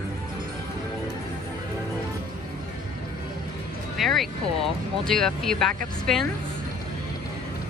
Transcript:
Very cool. We'll do a few backup spins.